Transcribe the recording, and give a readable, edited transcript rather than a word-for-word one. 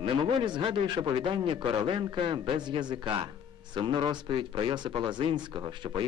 Мимоволі згадуєш оповідання Короленка «Без язика», сумну розповідь про Йосипа Лозинського, що поїхав.